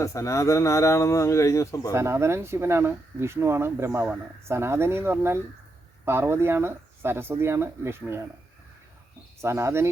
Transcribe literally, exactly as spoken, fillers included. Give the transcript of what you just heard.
സനാതനൻ ആരാണെന്ന് അങ്ങ് കഴിഞ്ഞ ദിവസം പറഞ്ഞു. സനാതനൻ ശിവനാണ്, വിഷ്ണുവാണ്, ബ്രഹ്മാവാണ്. സനാതനി എന്ന് പറഞ്ഞാൽ പാർവതിയാണ്, സരസ്വതിയാണ്, ലക്ഷ്മിയാണ്. സനാതനി.